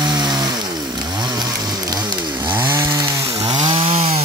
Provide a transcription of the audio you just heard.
(no speech)